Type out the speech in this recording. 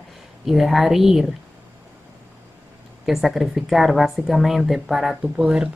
y dejar ir, que sacrificar básicamente para tú poder